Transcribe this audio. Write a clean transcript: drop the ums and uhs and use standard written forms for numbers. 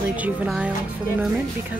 Juvenile for the moment because